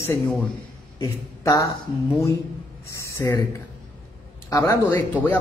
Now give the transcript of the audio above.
Señor está muy cerca. Hablando de esto, voy a